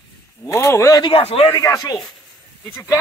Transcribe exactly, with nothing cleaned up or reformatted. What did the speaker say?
ও এদিকে আসো, এদিকে আসো, কিছু।